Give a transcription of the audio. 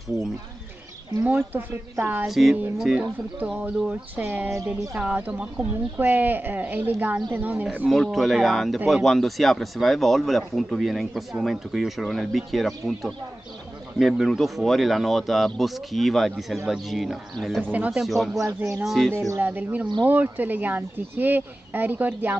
Profumi. Molto fruttati, molto un frutto dolce, delicato, ma comunque elegante, no? Nel È molto elegante. Poi quando si apre e si va a evolvere, appunto viene in questo momento che io ce l'ho nel bicchiere, appunto mi è venuto fuori la nota boschiva e di selvaggina. Queste note un po' boisé, no? Sì, del vino, molto eleganti, che ricordiamo.